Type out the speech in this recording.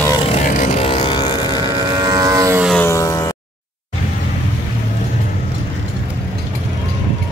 (no speech)